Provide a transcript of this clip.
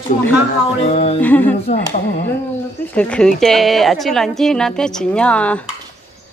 Khử khử chê ở chỉ làm chi nó thế chỉ nhỏ.